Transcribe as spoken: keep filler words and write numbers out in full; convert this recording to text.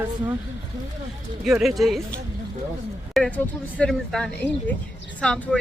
Göreceğiz. Evet, otobüslerimizden indik. Santorini.